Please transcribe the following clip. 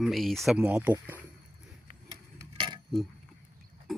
ไอ้สมอบก